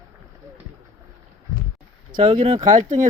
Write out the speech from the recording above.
자, 여기는 갈등의